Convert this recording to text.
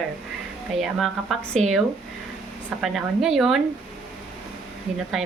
Kaya mga kapaksiw, sa panahon ngayon, hindi na tayo